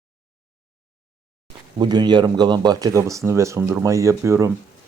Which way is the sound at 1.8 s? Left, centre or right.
Centre.